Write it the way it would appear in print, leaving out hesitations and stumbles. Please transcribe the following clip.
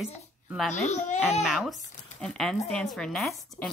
Lemon and mouse, and N stands for nest, and